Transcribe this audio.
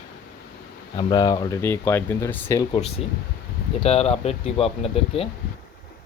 আমরা অলরেডি কয়েকদিন ধরে সেল করছি। এটার আপডেট দিব আপনাদেরকে।